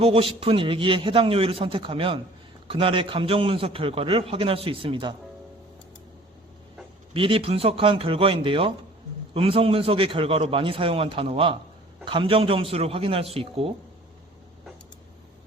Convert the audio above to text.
보고 싶은 일기의 해당 요일을 선택하면 그날의 감정 분석 결과를 확인할 수 있습니다. 미리 분석한 결과인데요. 음성 분석의 결과로 많이 사용한 단어와 감정 점수를 확인할 수 있고,